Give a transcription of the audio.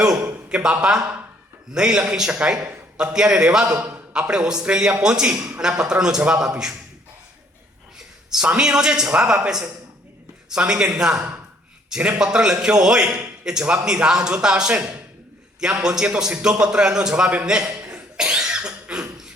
કે બાપા, નહીં લખી શકાય, અત્યારે રહેવા દો, આપણે ઓસ્ટ્રેલિયા પહોંચી અને આ પત્રનો જવાબ આપીશું. સ્વામી એનો જે જવાબ આપે છે, સ્વામી કે ના, જેને પત્ર લખ્યો હોય એ જવાબની રાહ જોતા હશે ને, ત્યાં પહોંચીએ તો સીધો પત્ર એનો જવાબ એમને.